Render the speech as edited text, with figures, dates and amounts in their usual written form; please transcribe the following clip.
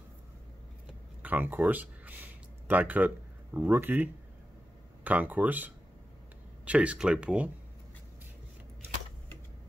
Concourse. Die cut rookie concourse, Chase Claypool.